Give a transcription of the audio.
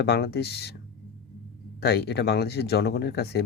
তাই এটা বাংলাদেশের জনগণের কাছে।